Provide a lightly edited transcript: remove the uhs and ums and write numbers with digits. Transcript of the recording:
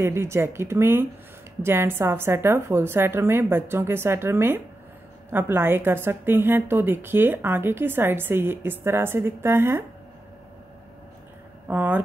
Ladies jacket में, gents half sweater, full sweater में, बच्चों के स्वेटर में अप्लाई कर सकते हैं। तो देखिए आगे की साइड से ये इस तरह से दिखता है और।